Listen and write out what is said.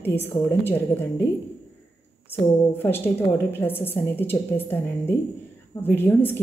తీసుకోవడం జరగదండి. So first అయితే ఆర్డర్ ప్రాసెస్ అనేది చెప్పేస్తానండి. వీడియోని స్కిప్